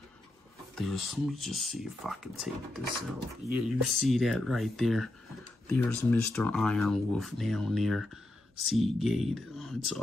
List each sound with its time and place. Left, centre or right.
0.7 s speech: centre